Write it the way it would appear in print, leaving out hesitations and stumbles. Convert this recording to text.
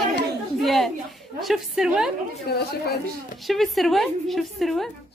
مزيان. شوف السروال، شوف السروال، شوف السروال.